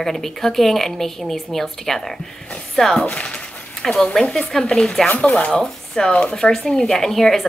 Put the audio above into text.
Going to be cooking and making these meals together. So I will link this company down below. So the first thing you get in here is a